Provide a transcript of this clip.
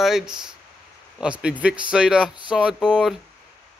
Nice big Vic cedar sideboard.